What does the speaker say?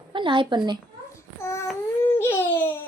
ಅಲ್ಲ ಆಯ್ ಪನ್ನೆ.